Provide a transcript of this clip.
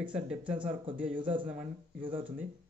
Pixel depth censor కొద్దిగా use అవుతుంది.